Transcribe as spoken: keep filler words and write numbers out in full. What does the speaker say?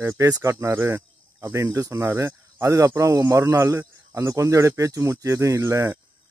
Base காட்டினாரு அப்படின்ட்டு சொன்னார். அதுக்கப்புறம் மறுநாள் அந்த குழந்தையோட பேச்சு மூச்சு எதுவும் இல்லை.